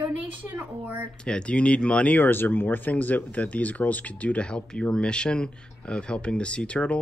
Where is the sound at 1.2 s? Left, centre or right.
Centre.